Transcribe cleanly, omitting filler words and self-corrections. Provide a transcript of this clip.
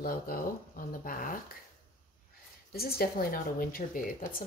Logo on the back. This is definitely not a winter boot. That's